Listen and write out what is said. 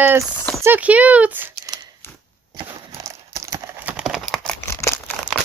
So cute.